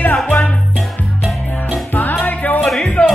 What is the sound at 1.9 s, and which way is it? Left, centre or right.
Music, left.